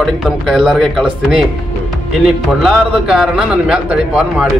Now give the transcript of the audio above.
ತಮ್ಮ ಎಲ್ಲರಿಗೆ ಕಳಿಸ್ತೀನಿ. ಇಲ್ಲಿ ಕೊಡ್ಲಾರದ ಕಾರಣ ನನ್ನ ಮ್ಯಾಲೆ ತಡಿಪಾಲ್ ಮಾಡಿ.